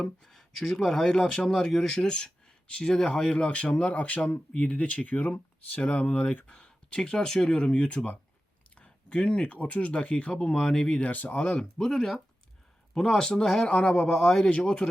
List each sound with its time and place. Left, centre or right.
0.0 s speech: centre; by 6.4 s left
6.5 s speech: left
8.7 s a sound: left
9.5 s speech: left
10.3 s speech: centre
11.0 s speech: left
11.8 s speech: centre
13.6 s speech: left